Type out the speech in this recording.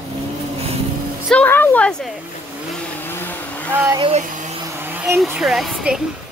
So how was it? It was interesting.